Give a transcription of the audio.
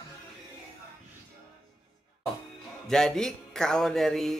Jadi kalau dari